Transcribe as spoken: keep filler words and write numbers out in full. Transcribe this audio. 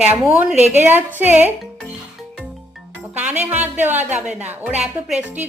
কেমন রেগে যাচ্ছে, কানে হাত দেওয়া যাবে না, ওর এত প্রেস্টিজ।